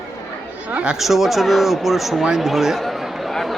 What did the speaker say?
100 বছরের উপরে সময় ধরে।